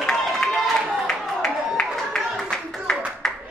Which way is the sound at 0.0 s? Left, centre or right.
Centre.